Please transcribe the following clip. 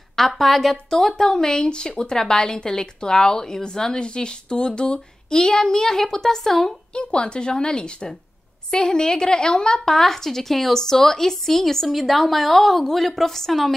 Apaga totalmente o trabalho intelectual e os anos de estudo e a minha reputação enquanto jornalista. Ser negra é uma parte de quem eu sou e sim, isso me dá o maior orgulho profissionalmente.